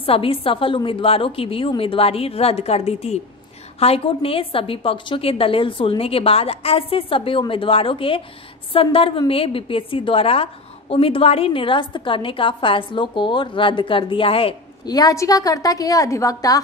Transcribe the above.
सभी सफल उम्मीदवारों की भी उम्मीदवारी रद्द कर दी थी। हाईकोर्ट ने सभी पक्षों के दलील सुनने के बाद ऐसे सभी उम्मीदवारों के संदर्भ में बीपीएससी द्वारा उम्मीदवारी निरस्त करने का फैसलों को रद्द कर दिया है। याचिकाकर्ता के अधिवक्ता।